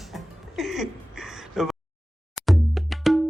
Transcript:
તો.